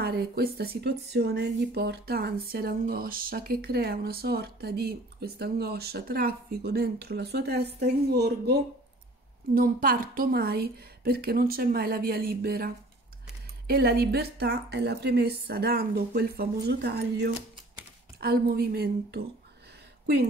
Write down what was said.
Questa situazione gli porta ansia ed angoscia, che crea una sorta di questa angoscia, traffico dentro la sua testa, ingorgo, non parto mai perché non c'è mai la via libera. E la libertà è la premessa, dando quel famoso taglio al movimento. Quindi